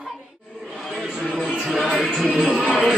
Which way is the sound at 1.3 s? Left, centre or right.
Centre.